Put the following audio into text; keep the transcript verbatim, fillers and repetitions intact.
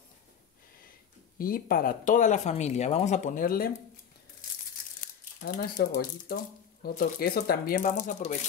Y para toda la familia vamos a ponerle a nuestro rollito otro queso. También vamos a aprovechar.